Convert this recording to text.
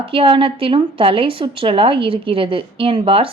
வியாக்கியானத்திலும் தலை சுற்றலாய் இருக்கிறது என்பார்.